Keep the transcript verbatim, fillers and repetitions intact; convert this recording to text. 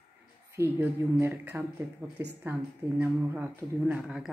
Figlio di un mercante protestante innamorato di una ragazza.